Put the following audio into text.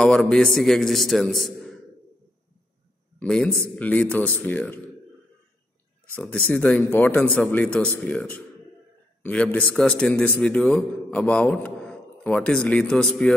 Our basic existence means lithosphere. So this is the importance of lithosphere. We have discussed in this video about what is lithosphere.